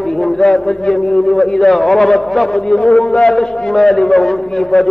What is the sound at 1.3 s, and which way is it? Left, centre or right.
Speech, centre.